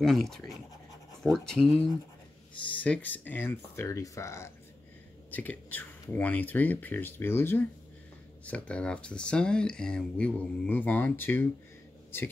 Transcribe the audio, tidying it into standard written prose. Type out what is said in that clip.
23, 14, 6, and 35. Ticket 23 appears to be a loser. Set that off to the side, and we will move on to ticket